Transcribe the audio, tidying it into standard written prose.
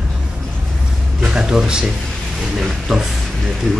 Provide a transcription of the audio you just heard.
Día 14, en el TOF, en el Tribunal.